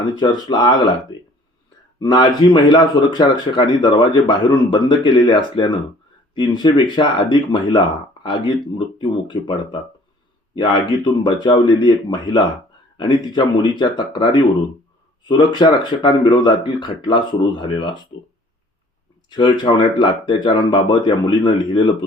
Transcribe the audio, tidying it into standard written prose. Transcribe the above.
आणि चर्चला आग लागते. नाझी महिला सुरक्षा रक्षकांनी दरवाजे बाहेरून बंद केलेले असल्यानं 300पेक्षा अधिक महिला आगीत मृत्युमुखी पडतात. या आगीतून बचावलेली एक महिला आणि तिच्या मुलीच्या तक्रारीवरून सुरक्षा रक्षकांविरोधातील खटला सुरू झालेला असतो. छळछावण्यातील अत्याचारांबाबत या मुलीनं लिहिलेलं.